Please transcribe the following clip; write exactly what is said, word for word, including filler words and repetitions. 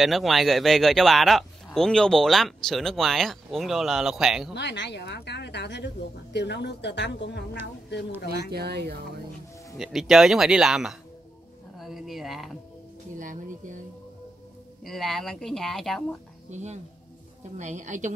Nước ngoài gửi về gửi cho bà đó. Uống vô bộ lắm, sữa nước ngoài á, uống vô là là khỏe không? Mới nãy giờ báo cáo tao thấy đứt ruột mà. Kêu nấu nước tao tắm cũng không nấu, kêu mua đồ ăn. đi Chơi rồi. Đi chơi chứ không phải đi làm à? Ờ, đi làm. Đi làm hay đi chơi? Đi làm bằng cái nhà trong á. Vậy ha. Trong này ở trong.